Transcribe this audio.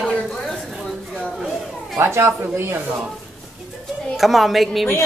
Watch out for Liam, though. Come on, make Mimi.